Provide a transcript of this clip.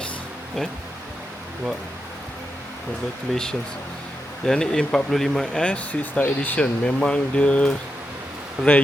Eh. Buat. Congratulations. Yang ni A45s 6 Star Edition. Memang dia rare.